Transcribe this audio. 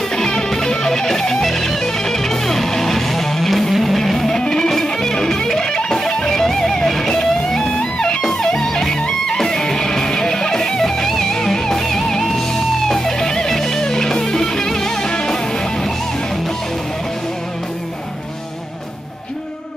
(no speech)